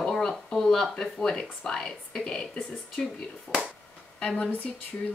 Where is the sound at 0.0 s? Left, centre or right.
Centre.